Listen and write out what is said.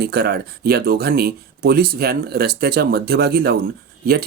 कराड या दोघांनी police van रस्त्याच्या मध्यभागी लावून या.